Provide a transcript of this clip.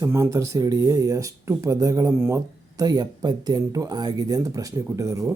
ಸಮಾಂತರ ಶ್ರೇಣಿಯ ಎಷ್ಟು ಪದಗಳ ಮೊತ್ತ 78 ಆಗಿದೆ ಅಂತ ಪ್ರಶ್ನೆ ಕೊಟ್ಟಿದ್ದರು.